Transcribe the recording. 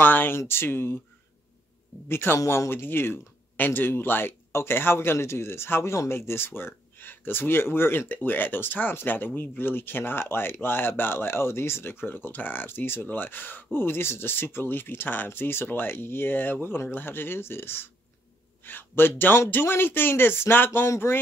Trying to become one with you and do like, okay, how are we going to do this? How are we going to make this work? Because we're at those times now that we really cannot like lie about like, oh, these are the critical times. These are the like, ooh, these are the super leapy times. These are the like, yeah, we're going to really have to do this. But don't do anything that's not going to bring